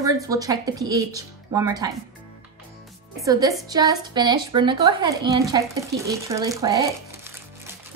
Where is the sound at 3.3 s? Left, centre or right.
Centre.